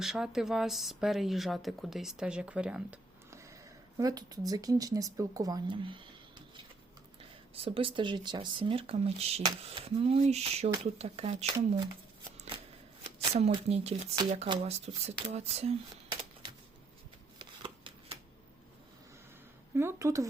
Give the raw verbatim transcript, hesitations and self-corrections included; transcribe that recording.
Залишати вас, переїжджати кудись, теж як варіант. Але тут, тут закінчення спілкування. Особисте життя, семірка мечів. Ну і що тут таке? Чому? Самотні тільці, яка у вас тут ситуація? Ну, тут